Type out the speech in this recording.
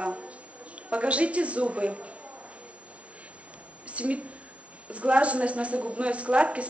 Покажите зубы. Сглаженность носогубной складки с